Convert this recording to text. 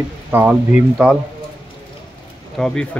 ताल, भीमताल। तो अभी।